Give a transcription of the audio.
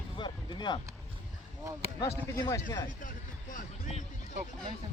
Вверху, Дем'ян. Наш ти піднімаєш м'яч?